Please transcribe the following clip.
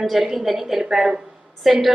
జరిగిందని తెలిపారు. సెంట్రల్.